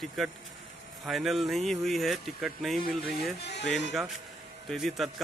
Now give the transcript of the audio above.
Ticket final नहीं हुई है, टिकट नहीं मिल रही है ट्रेन का। तो यदि तत्काल।